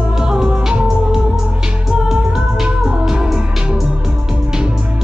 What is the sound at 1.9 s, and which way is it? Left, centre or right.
Music, centre.